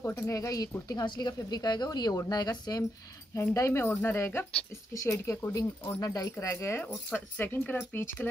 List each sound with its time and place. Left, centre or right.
0.0 s speech: left
1.0 s a woman's voice: left
3.3 s speech: left
6.4 s speech: left
7.1 s speech: left